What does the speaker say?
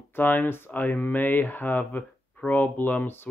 Sometimes I may have problems.